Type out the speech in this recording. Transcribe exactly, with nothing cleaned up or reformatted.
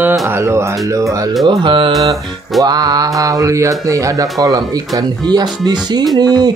Halo, halo, aloha. Wow, lihat nih ada kolam ikan hias di sini.